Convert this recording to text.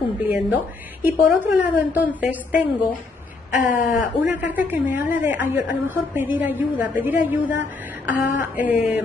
Cumpliendo. Y por otro lado, entonces, tengo una carta que me habla de a lo mejor pedir ayuda a